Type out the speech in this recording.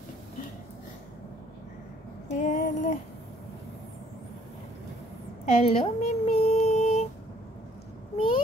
Hello. Hello, Mimi.